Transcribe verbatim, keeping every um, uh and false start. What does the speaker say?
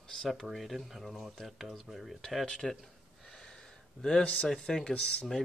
separated. I don't know what that does, but I reattached it. This, I think, is maybe.